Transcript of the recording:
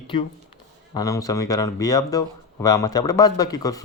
ક્યુ. આને હું સમીકરણ 2 આપી દઉં. હવે આમાંથી આપણે બાદબાકી કરશું.